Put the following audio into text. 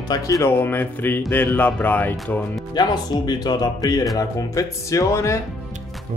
Km della Bryton. Andiamo subito ad aprire la confezione.